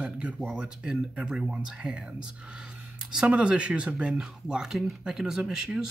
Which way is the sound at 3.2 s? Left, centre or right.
Right.